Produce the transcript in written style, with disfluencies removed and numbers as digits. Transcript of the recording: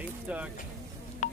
Так.